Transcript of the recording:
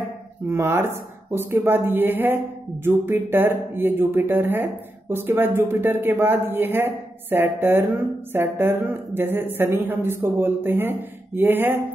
Mars, उसके बाद ये है जुपिटर, ये जुपिटर है। उसके बाद जुपिटर के बाद ये है सैटर्न, सैटर्न जैसे शनि हम जिसको बोलते हैं, ये है।